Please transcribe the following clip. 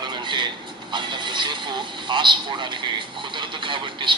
అంటే అంతంతసేపు ఆసుకోవడానికి కుదరదు కాబట్టి.